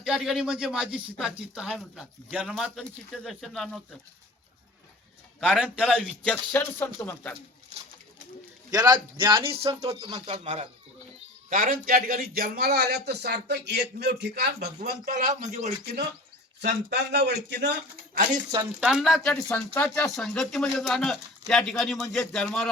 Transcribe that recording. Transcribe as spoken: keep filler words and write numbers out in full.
त्या ठिकाणी म्हणजे माझी सीता चित्त आहे म्हटला. जन्मातही सीते दर्शन जाणवतं, कारण त्याला विचक्षण संत म्हणतात, त्याला ज्ञानी संत म्हणतात महाराज. कारण त्या ठिकाणी जन्माला आल्या तर सार्थक एकमेव ठिकाण भगवंताला म्हणजे ओळखीनं, संतांना ओळखीनं आणि संतांना त्या संतांच्या संगतीमध्ये जाणं त्या ठिकाणी म्हणजे जन्माला.